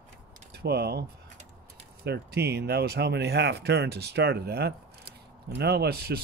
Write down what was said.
12, 13. That was how many half turns it started at. And now let's just